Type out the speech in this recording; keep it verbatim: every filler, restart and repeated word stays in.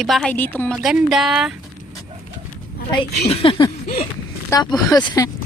Bahay ditong maganda. Ay. Tapos,